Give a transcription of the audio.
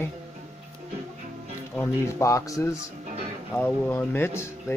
On these boxes. I will admit,